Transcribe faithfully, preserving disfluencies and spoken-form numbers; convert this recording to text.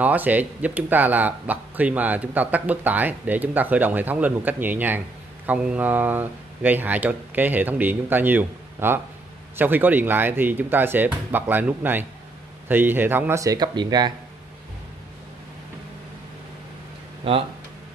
Nó sẽ giúp chúng ta là bật khi mà chúng ta tắt bớt tải để chúng ta khởi động hệ thống lên một cách nhẹ nhàng, không uh, gây hại cho cái hệ thống điện chúng ta nhiều. Đó. Sau khi có điện lại thì chúng ta sẽ bật lại nút này thì hệ thống nó sẽ cấp điện ra. Đó.